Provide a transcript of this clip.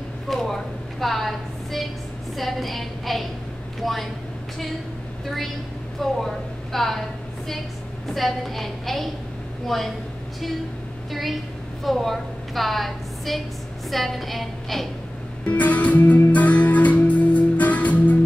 4, 5, 6, 7, and 8. 1, 2, 3, 4, 5, 6, 7, and 8. 1, 2, 3, 4, 5, 6, 7, and 8.